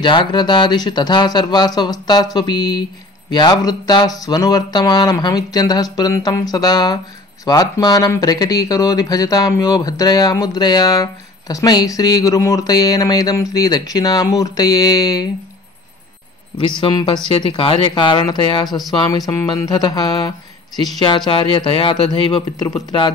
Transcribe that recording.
జాగ్రదాదిషు తథా సర్వాస్వస్థాస్వపి వ్యావృత్తాస్వనువర్తమానమహమిత్యంతః స్ఫురంతం సదా స్వాత్మానం ప్రకటీకరోతి భజతాం యో భద్రయా ముద్రయా తస్మై శ్రీగురుమూర్తయే నమైదం శ్రీదక్షిణామూర్తయే. విశ్వం పశ్యతి కార్యకారణతయా సస్వామి సంబంధతః శిష్యాచార్యతయా తథైవ పితృపుత్రాది.